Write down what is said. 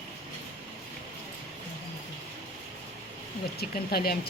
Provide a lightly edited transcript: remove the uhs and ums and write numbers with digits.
Chicken थाली आमची.